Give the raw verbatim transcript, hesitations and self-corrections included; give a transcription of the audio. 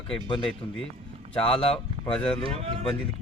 ఇబ్బంది అవుతుంది. చాలా ప్రజలు ఇబ్బంది.